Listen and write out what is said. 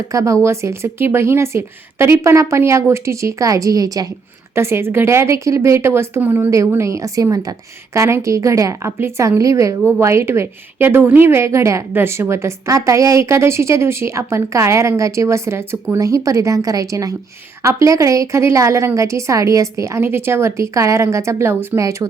सख्खा भाऊ असेल, सख्खी बहीण असेल तरी पण आपण या गोष्टीची काळजी घ्यायची आहे. तसेच घड्याळ देखील भेटवस्तू म्हणून देऊ नये असे म्हणतात, कारण की घड्याळ आपली चांगली वेळ व वाईट वेळ या दोन्ही वेळ घड्याळ दर्शवत असते. आता या एकादशीच्या दिवशी आपण काळ्या रंगाचे वस्त्र चुकूनही परिधान करायचे नाही. आपल्याकडे एखादी लाल रंगाची साडी असते आणि तिच्यावरती काळ्या रंगाचा ब्लाऊज मॅच होतो.